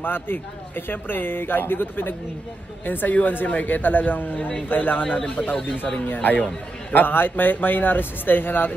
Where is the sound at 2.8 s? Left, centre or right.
Left.